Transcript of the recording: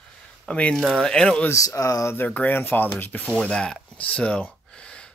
I mean, and it was their grandfather's before that. So.